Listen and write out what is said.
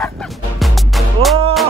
Oh!